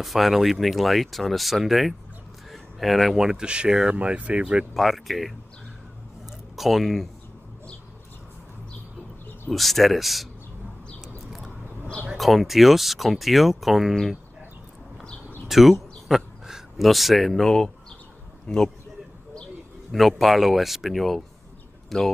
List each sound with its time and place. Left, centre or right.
0.0 s speech: centre
2.5 s a sound: centre
3.2 s speech: centre
4.7 s speech: centre
6.5 s speech: centre
9.5 s speech: centre
12.2 s speech: centre
15.4 s a sound: centre
16.8 s a man's voice: centre
19.9 s speech: centre